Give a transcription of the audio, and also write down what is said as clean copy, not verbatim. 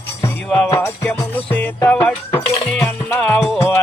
జీవవాక్యమును చేత పట్టుకుని అన్నావు.